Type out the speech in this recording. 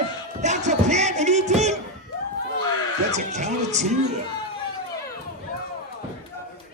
That's a pin. And he did. Gets a count of two.